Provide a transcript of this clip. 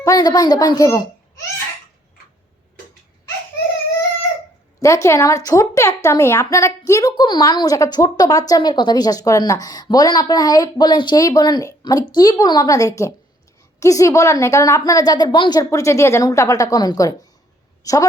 পানি দাও, পানি দাও, পানি খেবো। দেখেন আমার ছোট্ট একটা মেয়ে, আপনারা কীরকম মানুষ, একটা ছোট্ট বাচ্চা মেয়ের কথা বিশ্বাস করেন না। বলেন আপনারা হ্যাঁ বলেন সেই বলেন, মানে কি বলুন আপনাদেরকে, কিছুই বলার নেই। কারণ আপনারা যাদের বংশের পরিচয় দিয়ে যান উল্টাপাল্টা কমেন্ট করে সবার।